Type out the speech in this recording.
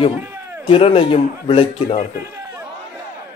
திறனையும் விளக்கினார்கள்.